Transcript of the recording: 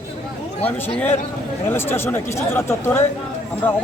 ময়মনসিংহের রেল স্টেশনে কৃষ্ণচূড়া চত্বরে আমরা।